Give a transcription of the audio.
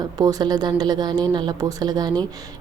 పూసల దండలు కానీ నల్ల పూసలు కానీ.